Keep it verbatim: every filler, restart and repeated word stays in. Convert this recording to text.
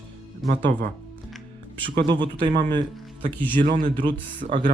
Matowa. Przykładowo tutaj mamy taki zielony drut z Agra.